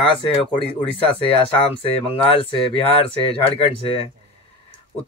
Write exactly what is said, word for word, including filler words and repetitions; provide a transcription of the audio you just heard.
कहाँ से हो? उड़ीसा से, आसाम से, बंगाल से, बिहार से, झारखंड से।